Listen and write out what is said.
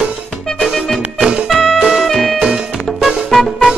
(no speech)